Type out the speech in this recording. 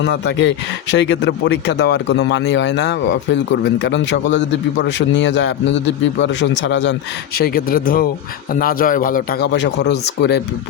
না থাকে, সেই ক্ষেত্রে পরীক্ষা দেওয়ার কোনো মানেই হয় না, ফেল করবেন। কারণ সকলে যদি প্রিপারেশন নিয়ে যায়, আপনি যদি প্রিপারেশন ছাড়া যান, সেই ক্ষেত্রে তো না যাওয়াই ভালো। টাকা পয়সা খরচ করে।